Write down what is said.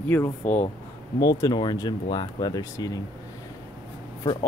Beautiful molten orange and black leather seating for